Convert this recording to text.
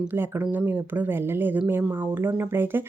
Temple ఎక్కడుందో మేము ఎప్పుడూ వెళ్ళలేదు. మేము మా ఊర్లో ఉన్నప్పుడైతే.